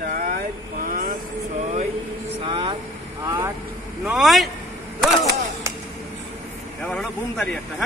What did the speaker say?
4 5 6 7 8 9 10। এবার হলো বুমতারি একটা। হ্যাঁ।